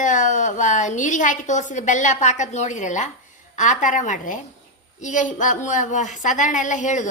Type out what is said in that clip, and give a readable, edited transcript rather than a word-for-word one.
ನೀರಿಗೆ ಹಾಕಿ ತೋರಿಸಿದ ಬೆಲ್ಲ ಪಾಕದ್ ನೋಡಿದ್ರಲ್ಲ, ಆ ಥರ ಮಾಡ್ರೆ. ಈಗ ಸಾಧಾರಣ ಎಲ್ಲ ಹೇಳುದು.